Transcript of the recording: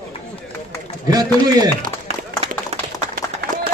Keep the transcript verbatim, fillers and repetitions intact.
Gratuluję.